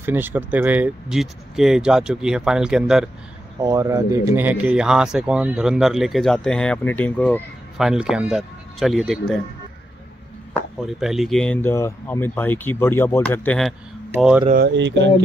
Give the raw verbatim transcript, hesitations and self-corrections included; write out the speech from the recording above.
Finish करते हुए जीत के जा चुकी है फाइनल के अंदर। और देखने हैं कि यहाँ से कौन धुरंधर लेके जाते हैं अपनी टीम को फाइनल के अंदर। चलिए देखते हैं। और ये पहली गेंद अमित भाई की, बढ़िया बॉल फेंकते हैं और एक रन।